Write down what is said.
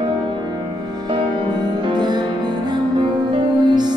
Minkä minä muistan.